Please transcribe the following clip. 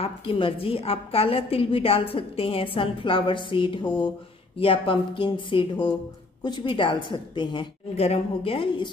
आपकी मर्जी, आप काला तिल भी डाल सकते हैं, सनफ्लावर सीड हो या पंपकिन सीड हो, कुछ भी डाल सकते हैं। गरम हो गया।